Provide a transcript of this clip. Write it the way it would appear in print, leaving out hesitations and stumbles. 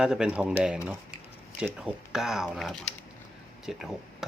น่าจะเป็นทองแดงเนาะ769นะครับ769